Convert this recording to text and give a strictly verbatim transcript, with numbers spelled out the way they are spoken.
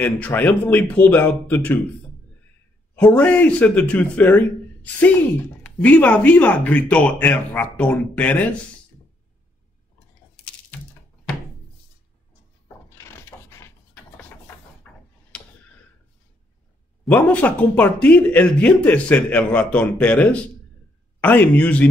And triumphantly pulled out the tooth. "Hooray," said the Tooth Fairy. "Sí, viva, viva," gritó el ratón Pérez. "Vamos a compartir el diente," said el ratón Pérez. "I am using